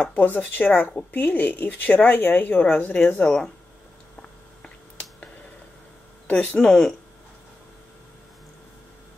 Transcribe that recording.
Позавчера купили, и вчера я ее разрезала. То есть, ну,